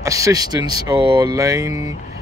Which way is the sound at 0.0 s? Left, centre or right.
Centre.